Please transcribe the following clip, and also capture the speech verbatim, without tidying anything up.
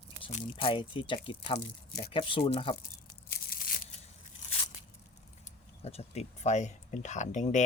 สมุนไพรที่จักริดทำแบบแคปซูลนะครับ ก็จะติดไฟเป็นฐานแด